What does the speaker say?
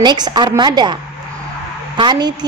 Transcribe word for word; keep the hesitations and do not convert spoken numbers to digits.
Next Armada. Panitia.